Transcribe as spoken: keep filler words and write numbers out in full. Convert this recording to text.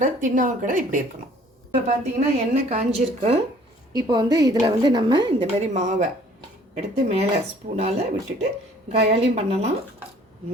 தின்னாவும் கூட இப்படி இருக்கணும். இப்போ பார்த்தீங்கன்னா எண்ணெய் காஞ்சிருக்கு. இப்போ வந்து இதில் வந்து நம்ம இந்த மாதிரி மாவை எடுத்து மேலே ஸ்பூனால் விட்டுட்டு கையாலையும் பண்ணலாம்.